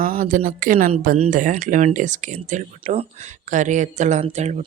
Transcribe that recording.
ದಿನಕ್ಕೆ ನಾನು ಬಂದೆ, 11 ಡೇಸ್ಗೆ ಅಂತೇಳ್ಬಿಟ್ಟು, ಕಾರ್ಯ ಇತ್ತಲ್ಲ ಅಂತೇಳ್ಬಿಟ್ಟು.